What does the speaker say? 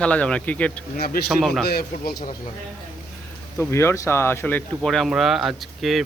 খেলা যাবে না, ক্রিকেট সম্ভব না। ফুটবল ছাড়া খেলা। তো ভিউয়ার্স, আসলে একটু পরে আমরা আজকে।